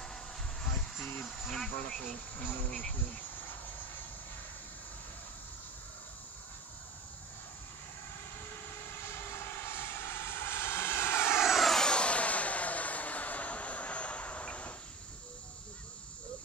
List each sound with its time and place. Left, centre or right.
0.0 s a sound: centre
1.2 s speech: centre
9.7 s vehicle: left
11.2 s vehicle: centre
11.8 s vehicle: left